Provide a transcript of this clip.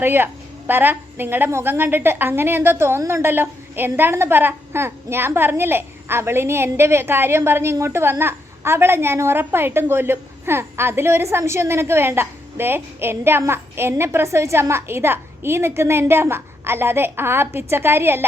പറയുക. പറ, നിങ്ങളുടെ മുഖം കണ്ടിട്ട് അങ്ങനെ എന്തോ തോന്നുന്നുണ്ടല്ലോ, എന്താണെന്ന് പറ. ഞാൻ പറഞ്ഞില്ലേ, അവളിനി എന്റെ കാര്യം പറഞ്ഞ് ഇങ്ങോട്ട് വന്നാ അവളെ ഞാൻ ഉറപ്പായിട്ടും കൊല്ലും. അതിലൊരു സംശയം നിനക്ക് വേണ്ട. ദേ എന്റെ അമ്മ, എന്നെ പ്രസവിച്ച അമ്മ ഇതാ ഈ നിൽക്കുന്ന എന്റെ അമ്മ, അല്ലാതെ ആ പിച്ചക്കാരിയല്ല.